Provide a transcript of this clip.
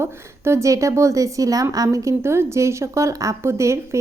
তো যেটা বলতেছিলাম, আমি কিন্তু যেই সকল আপুদের